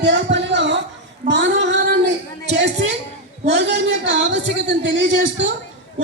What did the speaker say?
దేవపల్లిలో మానవహారాన్ని చేసి ఓజోన్ యొక్క ఆవశ్యకతను తెలియజేస్తూ.